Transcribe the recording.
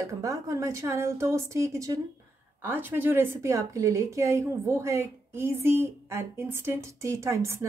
Welcome back on my channel Toasty Kitchen. आज मैं जो रेसिपी आपके लिए लेके आई हूँ वो है एक easy and instant tea time snack.